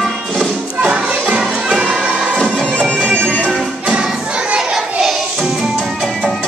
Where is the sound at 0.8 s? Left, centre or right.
Right.